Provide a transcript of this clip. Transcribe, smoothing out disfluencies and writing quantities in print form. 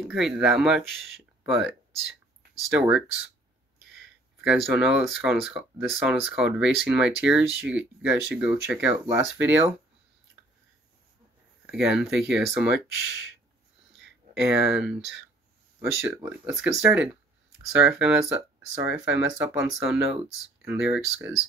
Create that much, but still works. If you guys don't know, this song is called Racing My Tears. You guys should go check out last video. Again, thank you guys so much. And let's get started. Sorry if I mess up on some notes and lyrics, because